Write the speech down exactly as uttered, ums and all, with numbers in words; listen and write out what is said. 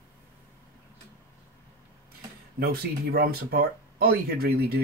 No C D ROM support. All you could really do